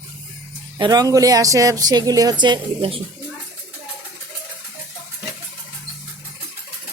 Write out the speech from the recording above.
রঙগুলি আসে সেগুলি হচ্ছে।